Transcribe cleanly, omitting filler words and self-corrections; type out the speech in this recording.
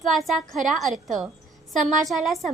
खरा अर्थ समाजाला.